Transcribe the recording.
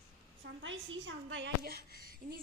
Santai sih, santai aja. Ini.